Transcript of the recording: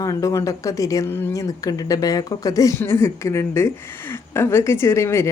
അണ്ടും കൊണ്ടൊക്കെ തിരിഞ്ഞ് നിൽക്കുന്നുണ്ട്, ബാക്കൊക്കെ തിരിഞ്ഞ് നിൽക്കുന്നുണ്ട്. അപ്പൊക്കെ ചെറിയ വരിക.